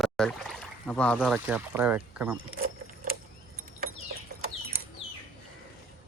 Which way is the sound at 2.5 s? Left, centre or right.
Right.